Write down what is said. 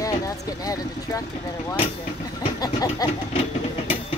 Yeah, that's getting ahead of the truck. You better watch it.